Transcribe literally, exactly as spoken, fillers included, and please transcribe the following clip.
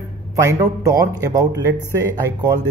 Find out torque about, let's say I call this.